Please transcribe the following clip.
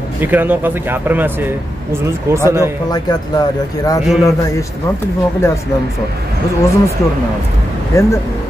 Ekran orqasida gapirmasak, o'zimizni ko'rsalar. Plakatlar yoki radiolardan eshitib ham telefon qilyapsizlar misol. Biz o'zimiz ko'rinamiz. Endi.